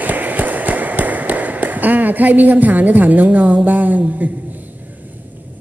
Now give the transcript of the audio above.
ใครมีคำถามจะถามน้องๆบ้าง